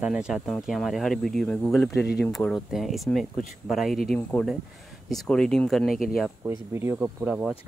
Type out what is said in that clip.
बताना चाहता हूँ कि हमारे हर वीडियो में Google play redeem code होते हैं। इसमें कुछ बड़ा ही रिडीम कोड है, जिसको रिडीम करने के लिए आपको इस वीडियो को पूरा वॉच।